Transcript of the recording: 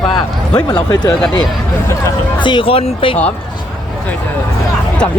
ว่าเฮ้ยเหมือนเราเคยเจอกันนี่ สี่คนไป พร้อม เคยเจอ จำ